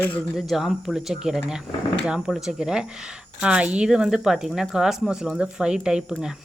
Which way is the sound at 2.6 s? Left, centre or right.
Centre.